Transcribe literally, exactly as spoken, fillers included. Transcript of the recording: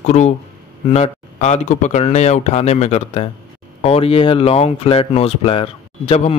Screw, नट आदि को पकड़ने या उठाने में करते हैं। और ये है long flat nose plier. जब हम।